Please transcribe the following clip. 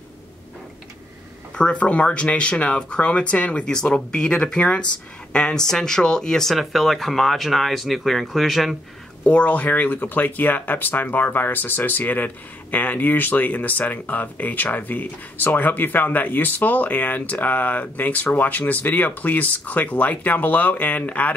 Peripheral margination of chromatin with these little beaded appearance, and central eosinophilic homogenized nuclear inclusion, oral hairy leukoplakia, Epstein-Barr virus associated, and usually in the setting of HIV. So I hope you found that useful, and thanks for watching this video. Please click like down below and add